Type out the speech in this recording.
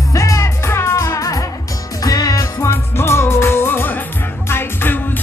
Said try just once more. I choose.